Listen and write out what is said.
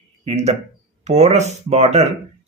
In the porous border.